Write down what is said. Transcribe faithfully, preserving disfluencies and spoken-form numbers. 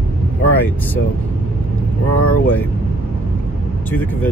All right, so we're on our way to the convention.